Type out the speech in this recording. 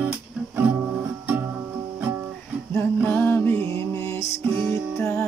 Na namimiss kita.